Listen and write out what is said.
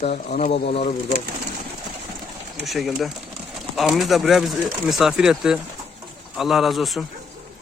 Ana babaları burada. Bu şekilde. Abimiz de buraya bizi misafir etti. Allah razı olsun.